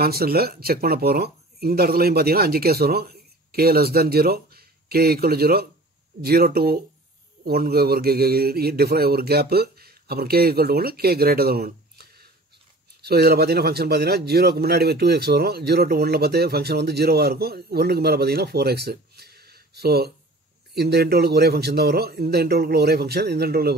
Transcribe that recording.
கான்ஸ்டன்ட்டில் check பண்ண போகிறோம். இந்த இடத்துலையும் பார்த்தீங்கன்னா அஞ்சு கேஸ் வரும். K less than 0, k equal 0, 0 to 1 ஒரு டிஃப்ரெண்ட் ஒரு கேப்பு, அப்புறம் k equal to 1, k greater than 1. So இதில் பார்த்தீங்கன்னா ஃபங்க்ஷன் பார்த்தீங்கன்னா ஜீரோக்கு முன்னாடி டூ எக்ஸ் வரும். ஜீரோ டு ஒனில் பார்த்து ஃபங்க்ஷன் வந்து ஜீரோவாக இருக்கும். ஒன்றுக்கு மேலே பார்த்தீங்கன்னா four X. So இந்த இன்டர்வலுக்கு ஒரே ஃபங்க்ஷன் தான் வரும். இந்த இன்டர்வலுக்குள்ள ஒரே ஃபங்க்ஷன், இந்த இன்டர்வல்.